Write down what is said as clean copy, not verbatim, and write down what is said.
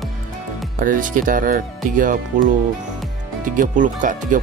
Ada di sekitar 30 K.